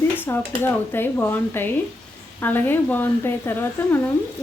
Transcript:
సాఫ్ట్గా అవుతాయి, బాగుంటాయి. అలాగే బాగుంటాయి. తర్వాత మనం.